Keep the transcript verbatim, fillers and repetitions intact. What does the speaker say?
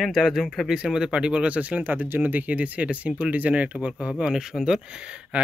যারা জুম ফ্যাব্রিক্সের মধ্যে পার্টি বোরকা চাচ্ছিলেন তাদের জন্য দেখিয়ে দিচ্ছি। এটা সিম্পল ডিজাইনের একটা বোরকা হবে, অনেক সুন্দর।